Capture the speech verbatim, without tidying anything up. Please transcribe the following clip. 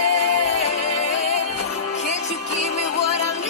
Can't you give me what I need?